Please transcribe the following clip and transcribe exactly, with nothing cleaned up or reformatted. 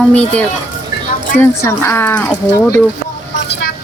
มีแต่ เครื่องสำอาง โอ้โห ดู